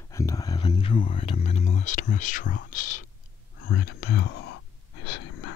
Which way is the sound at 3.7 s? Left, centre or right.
Left.